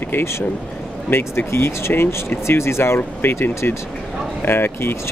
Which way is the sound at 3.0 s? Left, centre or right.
Left.